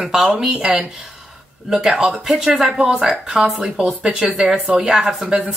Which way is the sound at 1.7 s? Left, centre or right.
Centre.